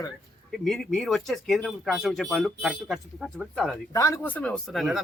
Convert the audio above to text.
మీరు వచ్చే కేంద్రం రాష్ట్రం వచ్చే పనులు కరెక్ట్ ఖర్చు పెడితే చాలు అది. దానికోసమే వస్తున్నాం కదా.